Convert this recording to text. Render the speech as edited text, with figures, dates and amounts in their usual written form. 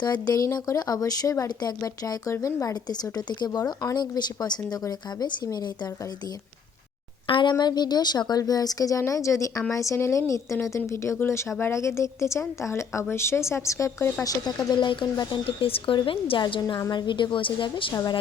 তো আর দেরি না করে অবশ্যই বাড়িতে একবার ট্রাই করবেন। বাড়িতে ছোটো থেকে বড় অনেক বেশি পছন্দ করে খাবে সিমের এই তরকারি দিয়ে। আর আমার ভিডিও সকল ভিউয়ার্সকে জানাই, যদি আমার চ্যানেলে নিত্য নতুন ভিডিওগুলো সবার আগে দেখতে চান তাহলে অবশ্যই সাবস্ক্রাইব করে পাশে থাকা বেল আইকন বাটনটি প্রেস করবেন, যার জন্য আমার ভিডিও পৌঁছে যাবে সবার আগে।